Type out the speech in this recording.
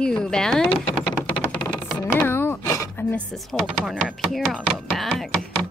Too bad. So now I missed this whole corner up here. I'll go back.